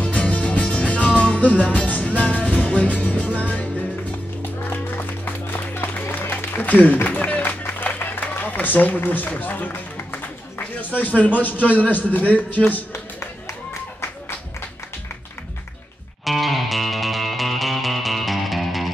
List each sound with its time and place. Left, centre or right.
0.0 s music: left
4.6 s music: left
7.8 s run: left
10.6 s a man's voice: left
16.3 s music: centre